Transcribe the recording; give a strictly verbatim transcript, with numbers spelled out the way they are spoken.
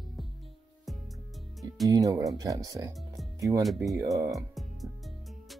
You know what I'm trying to say. If you wanna be, uh,